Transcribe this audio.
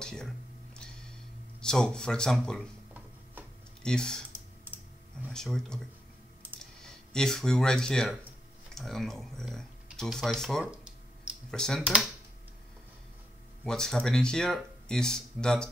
Here. So, for example, if I'm gonna show it, okay. If we write here, I don't know, 254, press enter. What's happening here is that